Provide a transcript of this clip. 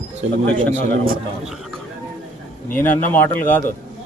ప్రత్యక్షంగా కనబడతా ఉంది. నేనన్న మాటలు కాదు.